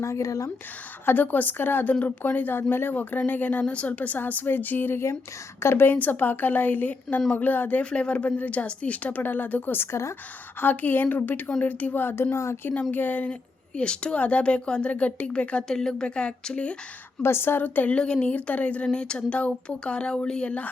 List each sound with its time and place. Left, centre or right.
0.0 s speech: left
1.0 s speech: left
10.6 s speech: left
12.9 s speech: left
13.7 s speech: centre
17.2 s speech: left
17.9 s speech: centre